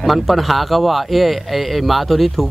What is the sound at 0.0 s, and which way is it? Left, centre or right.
Speech, centre.